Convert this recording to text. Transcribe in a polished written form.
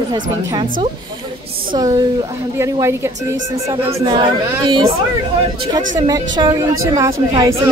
It has been cancelled. So the only way to get to the eastern suburbs now is to catch the metro into Martin Place and